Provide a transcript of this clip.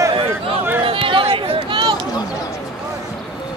Go.